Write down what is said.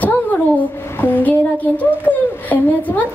처음으로 공개하기엔 조금 애매하지만.